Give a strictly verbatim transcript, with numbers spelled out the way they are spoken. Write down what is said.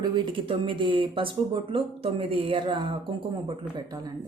ఇప్పుడు వీటికి తొమ్మిది పసుపు బొట్లు, తొమ్మిది ఎర్ర కుంకుమ బొట్లు పెట్టాలండి.